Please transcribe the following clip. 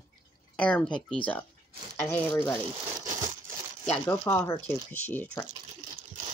Erin picked these up. And hey, everybody. Yeah, go follow her too, because she's a trip.